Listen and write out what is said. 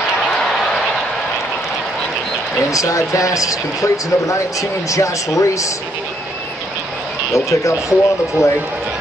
Inside pass is complete to number 19, Josh Reese. They'll pick up 4 on the play.